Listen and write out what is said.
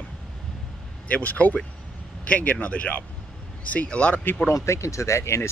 It was COVID. Can't get another job. See, a lot of people don't think into that, and it's